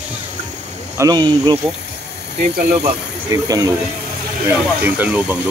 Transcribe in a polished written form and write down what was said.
Anong grupo? Team Canlubang. Team Canlubang. Ayan, Team Canlubang.